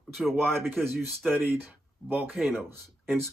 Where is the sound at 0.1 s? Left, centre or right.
Centre.